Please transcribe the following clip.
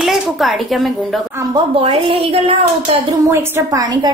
ୟାକୁ କାଢିକି ଆମେ ଗୁଣ୍ଡ। ଆମ୍ବ ବଏଲ ହେଇଗଲା ଆଉ ତା ଦେହରୁ ମୁଁ ଏକ୍ସଟ୍ରା ପାଣି।